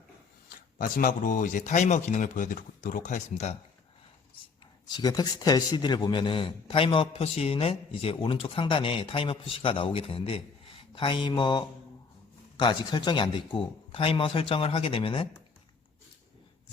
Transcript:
마지막으로 이제 타이머 기능을 보여드리도록 하겠습니다. 지금 텍스트 LCD를 보면은 타이머 표시는 이제 오른쪽 상단에 타이머 표시가 나오게 되는데 타이머가 아직 설정이 안 돼 있고 타이머 설정을 하게 되면은